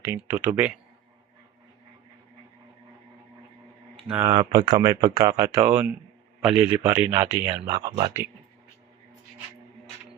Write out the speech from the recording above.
Ating tutubi na pagka may pagkakataon, paliliparin natin yan mga kamatik.